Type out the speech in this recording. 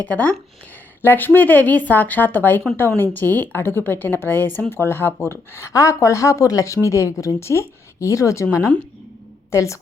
కదా. లక్ష్మీదేవి సాక్షాత్ వైకుంఠం నుంచి అడుగుపెట్టిన ప్రదేశం కొల్హాపూర్. ఆ కొల్హాపూర్ లక్ష్మీదేవి గురించి ఈరోజు మనం తెలుసు.